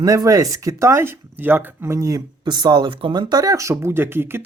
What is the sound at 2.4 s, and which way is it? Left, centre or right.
Speech, right.